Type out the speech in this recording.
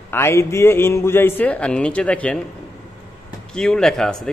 I দিয়ে in বুঝাইছে, আর নিচে দেখেন কিউ লেখা আছে।